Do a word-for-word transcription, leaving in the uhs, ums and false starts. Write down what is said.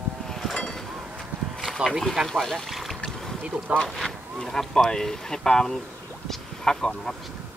สอนวิธีการปล่อยแล้ว ที่ถูกต้อง นี่นะครับ ปล่อยให้ปลามัน พักก่อนนะครับ